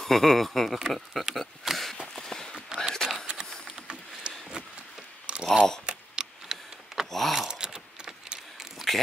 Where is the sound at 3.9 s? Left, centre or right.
Right.